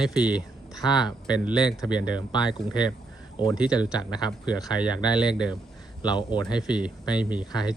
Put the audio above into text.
ให้ฟรีถ้าเป็นเลขทะเบียนเดิมป้ายกรุงเทพโอนที่จตุจักรนะครับเผื่อใครอยากได้เลขเดิม เราโอนให้ฟรีไม่มีค่าใช้